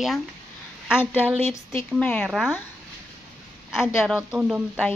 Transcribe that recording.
Yang ada lipstick merah, ada rotundum